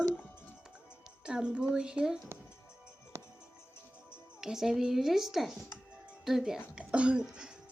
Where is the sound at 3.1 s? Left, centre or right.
Right.